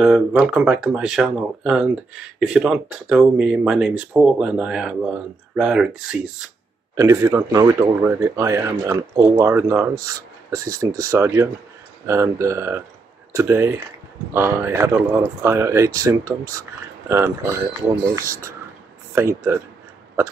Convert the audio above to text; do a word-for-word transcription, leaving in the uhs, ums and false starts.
Uh, welcome back to my channel, and if you don't know me, my name is Paul and I have a rare disease. And if you don't know it already, I am an O R nurse assisting the surgeon, and uh, today I had a lot of I I H symptoms and I almost fainted at